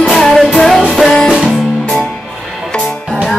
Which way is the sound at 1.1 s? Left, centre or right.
Centre.